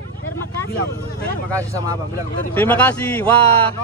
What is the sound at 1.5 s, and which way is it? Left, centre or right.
Speech, centre.